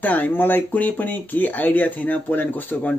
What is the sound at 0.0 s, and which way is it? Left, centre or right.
Speech, left.